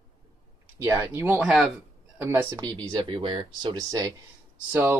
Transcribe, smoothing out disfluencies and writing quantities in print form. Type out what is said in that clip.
Yeah, you won't have a mess of BBs everywhere, so to say. So